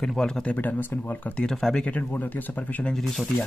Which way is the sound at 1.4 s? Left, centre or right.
Centre.